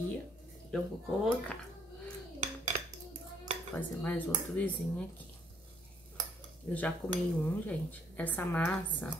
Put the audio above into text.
Eu vou colocar. Vou fazer mais outrozinho aqui. Eu já comi um, gente. Essa massa.